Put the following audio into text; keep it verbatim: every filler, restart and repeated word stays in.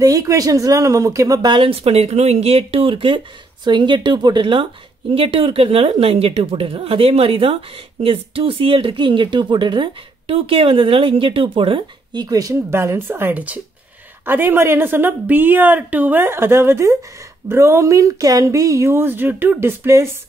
இந்த ஈக்குவேஷன்ஸ்லாம் நம்ம முக்கியமாக பேலன்ஸ் பண்ணியிருக்கணும். இங்கேயே டூ இருக்குது, ஸோ இங்கே டூ போட்டுடலாம். இங்கே டூ இருக்கிறதுனால நான் இங்கே டூ போட்டுடுறேன். அதே மாதிரி தான் இங்கே டூ சிஎல் இருக்குது, இங்கே டூ போட்டுடுறேன். டூ கே வந்ததுனால இங்கே டூ போடுறேன். ஈக்குவேஷன் பேலன்ஸ் ஆயிடுச்சு. அதே மாதிரி என்ன சொன்னால் பிஆர் டூவை, அதாவது bromine can be used to displace.